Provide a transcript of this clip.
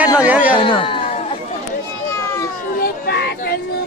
लाग्यो।